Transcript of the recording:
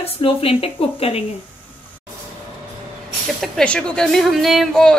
Slow flame पे cook करेंगे। जब तक प्रेशर कुकर में हमने वो